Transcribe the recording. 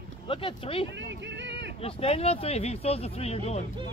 Look at three. You're standing on three. If he throws the three, you're going.